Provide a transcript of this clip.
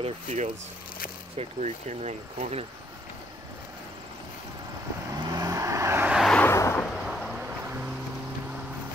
Other fields. Looks like where you came around the corner.